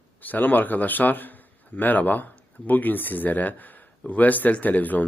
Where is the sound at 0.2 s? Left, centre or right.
Left.